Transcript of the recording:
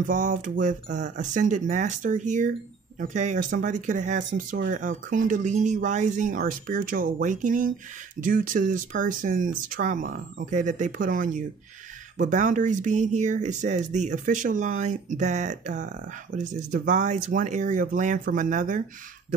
Involved with ascended master here, okay? Or somebody could have had some sort of Kundalini rising or spiritual awakening due to this person's trauma, okay, that they put on you. But boundaries being here, it says the official line that, what is this, divides one area of land from another.